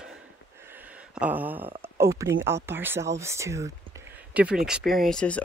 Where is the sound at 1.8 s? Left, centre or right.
Centre.